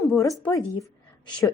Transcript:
Розповів, що